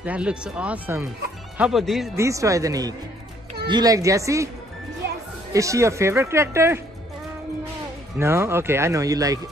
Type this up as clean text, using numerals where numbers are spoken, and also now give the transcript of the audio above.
That looks awesome. How about these toys, Aneeq? You like Jessie? Yes. Is she your favorite character? No. No? Okay, I know you like